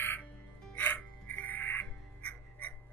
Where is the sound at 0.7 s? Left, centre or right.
Left.